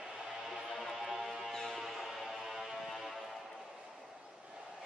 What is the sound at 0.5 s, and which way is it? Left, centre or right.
Music, centre.